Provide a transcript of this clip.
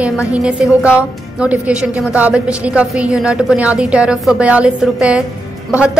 महीने से होगा। नोटिफिकेशन के मुताबिक बिजली का फी यूनिट बुनियादी टैरिफ 42 रुपये 72।